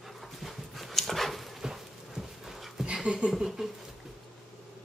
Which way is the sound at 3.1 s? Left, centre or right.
Right.